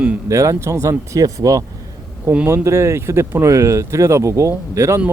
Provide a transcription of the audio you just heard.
내란청산 TF가 공무원들의 휴대폰을 들여다보고 내란.